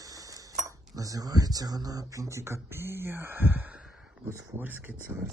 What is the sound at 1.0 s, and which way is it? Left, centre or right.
Speech, centre.